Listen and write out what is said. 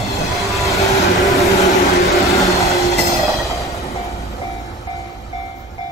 (no speech)